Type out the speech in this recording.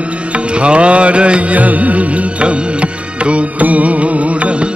धारयन्तं दुकूलं।